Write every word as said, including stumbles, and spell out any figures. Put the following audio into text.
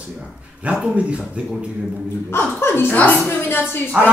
რატომ მიდიხარ დეკოლტირებული? აა თქვენ ისე დისკრიმინაციის.